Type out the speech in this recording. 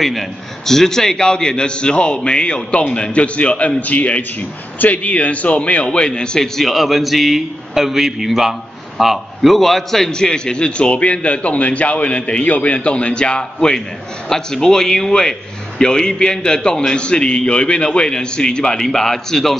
能，只是最高点的时候没有动能，就只有 mgh；最低点的时候没有位能，所以只有1/2 mv 平方。好，如果要正确写是左边的动能加位能等于右边的动能加位能，啊，只不过因为有一边的动能是零，有一边的位能是零，就把零把它自动。